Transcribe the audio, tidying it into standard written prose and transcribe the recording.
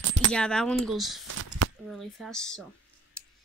Yeah, that one goes really fast, so.